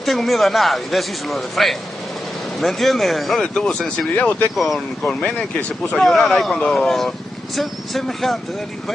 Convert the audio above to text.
Tengo miedo a nadie, decírselo de frente. ¿Me entiende? ¿No le tuvo sensibilidad usted con Menem, que se puso a llorar ahí cuando...? Semejante delincuente.